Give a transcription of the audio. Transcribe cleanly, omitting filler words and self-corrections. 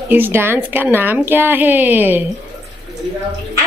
इस डांस का नाम क्या है?